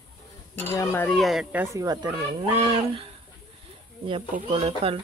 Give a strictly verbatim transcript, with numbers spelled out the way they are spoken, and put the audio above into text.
Ya María ya casi va a terminar. Ya poco le falta.